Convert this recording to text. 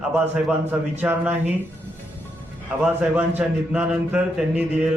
आबासाहेबांचा विचार नाही. आबासाहेबांच्या निधनानंतर त्यांनी दिलेला.